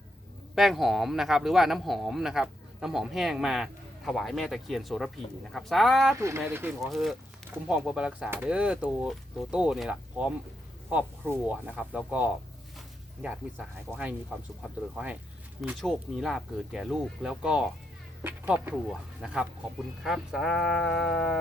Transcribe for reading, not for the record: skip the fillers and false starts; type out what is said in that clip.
แป้งหอมนะครับ หรือว่าน้ำหอมนะครับ น้ำหอมแห้งมาถวายแม่ตะเคียนโสระพีนะครับสาธุแม่ตะเคียนขอเฮอคุ้มครองปกปักรักษาเด้อโตโตโต้เนี่ยแหละพร้อมครอบครัวนะครับ แล้วก็ ญาติมิตรสหายขอให้มีความสุขความเจริญขอให้มีโชคมีลาภเกิดแก่ลูกแล้วก็ ครอบครัวนะครับ ขอบคุณครับสา